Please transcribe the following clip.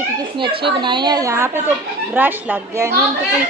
किसने अच्छे बनाए हैं। यहाँ पे तो रश लग गया है, इन्होंने तो कोई।